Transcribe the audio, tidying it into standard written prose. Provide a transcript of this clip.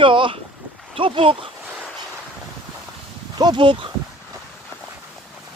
Topuk. Topuk.